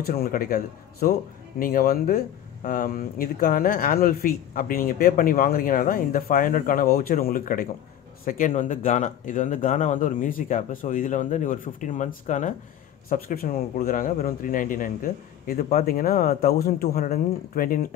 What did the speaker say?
உங்களுக்கு கிடைக்காது. ஸோ நீங்கள் வந்து இதுக்கான ஆனுவல் ஃபீ அப்படி நீங்கள் பே பண்ணி வாங்குறீங்கன்னா தான் இந்த 500க்கான வவுச்சர் உங்களுக்கு கிடைக்கும். செகண்ட் வந்து கானா. இது வந்து கானா வந்து ஒரு மியூசிக் ஆப்பு. ஸோ இதில் வந்து ஒரு 15 மந்த்ஸ்க்கான சப்ஸ்கிரிப்ஷன் உங்களுக்கு கொடுக்குறாங்க வெறும் 399க்கு. இது பார்த்தீங்கன்னா 1220.